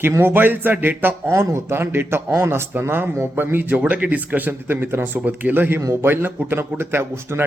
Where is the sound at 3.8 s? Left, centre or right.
Right.